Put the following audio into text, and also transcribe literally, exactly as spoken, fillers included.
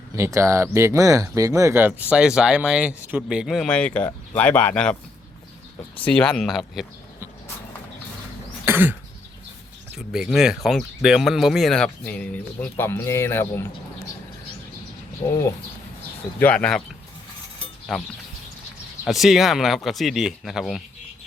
นี่ก็เบรกมือเบรกมือก็ใส่สายไหมชุดเบรกมือไหมก็หลายบาทนะครับ สี่พันนะครับเห็ด ชุดเบรกมือของเดิมมันบ่มีนะครับ นี่นี่เบิ่งปั๊มมันไงนะครับผม โอ้ สุดยอดนะครับ ครับ อัดซี่งามนะครับกับซี่ดีนะครับผม